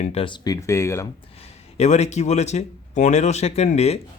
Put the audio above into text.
Enter speed পেয়ে গেলাম। এবারে কি বলেছে? 15 সেকেন্ডে।